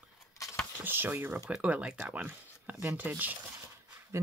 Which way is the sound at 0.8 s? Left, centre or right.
Right.